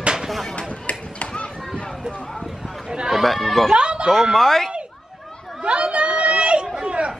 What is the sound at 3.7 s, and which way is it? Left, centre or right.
Speech, right.